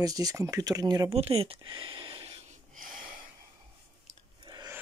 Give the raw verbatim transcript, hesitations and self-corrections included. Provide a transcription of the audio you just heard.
Здесь компьютер не работает.